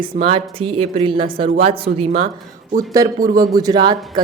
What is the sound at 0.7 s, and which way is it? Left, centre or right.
Speech, right.